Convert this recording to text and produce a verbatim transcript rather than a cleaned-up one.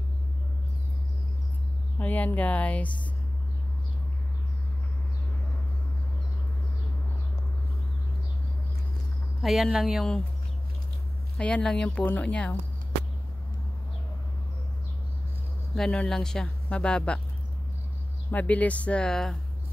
Ayan guys. Ayan lang yung ayan lang yung puno niya, oh. Ganon lang siya, mababa. Mabilis uh,